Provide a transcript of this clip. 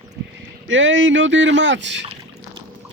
এই নদীর মাছ।